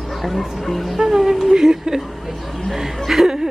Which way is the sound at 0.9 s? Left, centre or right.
Centre.